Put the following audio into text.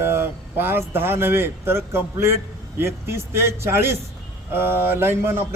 5-10 नव्हे तर कंप्लीट 31 ते 40 लाईनमन आपल्या.